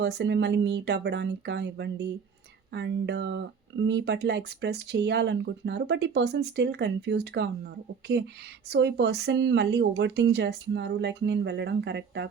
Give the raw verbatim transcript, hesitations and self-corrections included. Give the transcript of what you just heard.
Person మిమ్మల్ని meet అవ్వడానికి కానివ్వండి, అండ్ మీ పట్ల ఎక్స్ప్రెస్ చేయాలనుకుంటున్నారు. బట్ ఈ పర్సన్ స్టిల్ కన్ఫ్యూజ్డ్గా ఉన్నారు. ఓకే. సో ఈ పర్సన్ మళ్ళీ ఓవర్ థింక్ చేస్తున్నారు. లైక్ నేను వెళ్ళడం కరెక్టా?